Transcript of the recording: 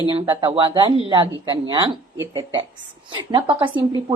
Niyang tatawagan, lagi ka niyang ite-text. Napakasimple po.